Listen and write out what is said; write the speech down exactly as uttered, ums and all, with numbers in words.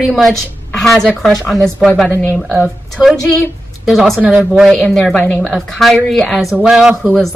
Pretty much has a crush on this boy by the name of Toji. There's also another boy in there by the name of Kairi as well, who is